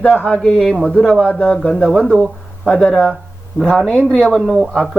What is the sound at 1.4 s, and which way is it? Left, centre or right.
Speech, centre.